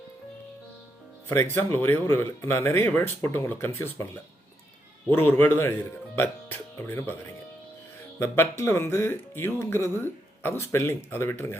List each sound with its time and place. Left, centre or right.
1.5 s speech: left
5.0 s speech: left
8.2 s speech: left